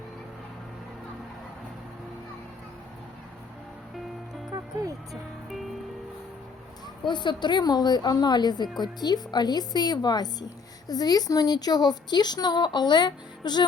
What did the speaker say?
Така киця. Ось отримали аналізи котів Аліси і Васі. Звісно, нічого втішного, але вже